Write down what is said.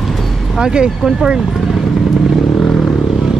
Okay, confirmed.